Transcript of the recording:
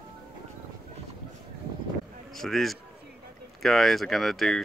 So these guys are going to do